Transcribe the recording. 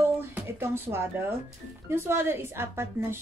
Itong swaddle. Yung swaddle is apat na.